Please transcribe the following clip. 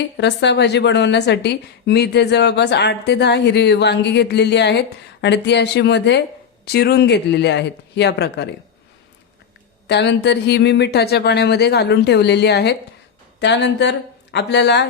रस्सा भाजी बनवण्यासाठी मी इथे जवळपास 8 ते 10 हिरवी वांगी घेतलेली आहेत आणि ती अशी मध्ये चिरून घेतलेली आहेत या प्रकारे. त्यानंतर ही मी मिठाच्या पाण्यामध्ये घालून ठेवलेली आहेत. त्यानंतर आपल्याला